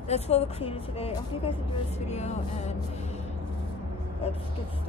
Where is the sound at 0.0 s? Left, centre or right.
Centre.